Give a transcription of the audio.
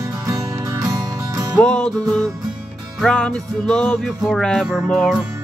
Waterloo, promise to love you forevermore.